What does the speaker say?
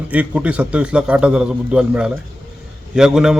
1,27,08,000चा मुद्देमाल मिळाला आहे. या गुन्ह्यामध्ये.